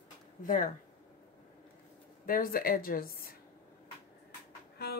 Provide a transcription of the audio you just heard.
There. There's the edges. How